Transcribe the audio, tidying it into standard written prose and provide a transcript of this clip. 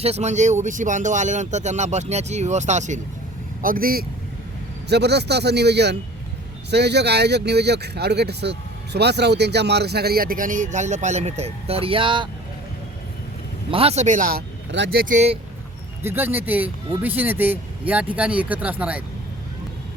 विशेष म्हणजे ओबीसी बांधव आल्यानंतर त्यांना बसण्याची व्यवस्था असेल. अगदी जबरदस्त असं नियोजन संयोजक, आयोजक, नियोजक ॲडव्होकेट सुभाष राऊत यांच्या मार्गदर्शनाखाली या ठिकाणी झालेलं पाहायला मिळतं आहे. तर या महासभेला राज्याचे दिग्गज नेते, ओबीसी नेते या ठिकाणी एकत्र असणार आहेत.